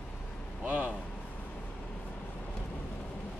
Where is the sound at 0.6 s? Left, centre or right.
Right.